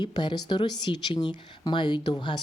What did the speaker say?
Перисторозсічені, мають довгасту.